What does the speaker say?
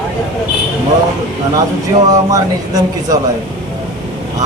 मग आणि अजून जीवा मारण्याची धमकी चालू आहे.